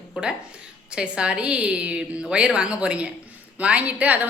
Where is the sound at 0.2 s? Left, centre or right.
Centre.